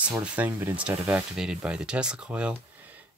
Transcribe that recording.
Sort of thing, but instead of activated by the Tesla coil,